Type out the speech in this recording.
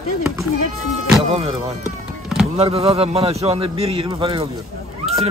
Yapamıyorum abi. Bunlar da zaten bana şu anda 1.20 para kalıyor. İkisini.